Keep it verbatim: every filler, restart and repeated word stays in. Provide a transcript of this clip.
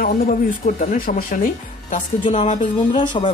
অন্যভাবে ইউজ করতে পারেন, সমস্যা নেই। তো আজকের জন্য আল্লাহ হাফেজ বন্ধুরা, সবাই।